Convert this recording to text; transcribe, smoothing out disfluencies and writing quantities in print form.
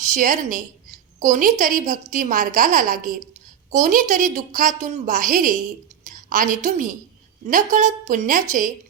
शेअरने कोणीतरी भक्ती मार्गाला लागेल, कोणीतरी दुःखातून बाहेर येईल आणि तुम्ही नकळत पुण्याचे.